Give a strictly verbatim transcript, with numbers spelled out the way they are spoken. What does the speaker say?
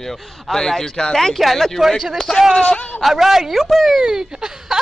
You. Thank All right. you, Kathy. Thank you. I look forward Thank you, Rick. to the show. Time for the show. All right. Youpee!